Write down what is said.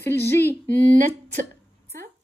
في ال G نت.